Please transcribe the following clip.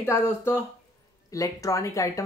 था दोस्तों electronic item.